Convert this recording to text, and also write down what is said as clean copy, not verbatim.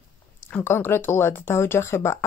კონკრეტულად დაოჯახება.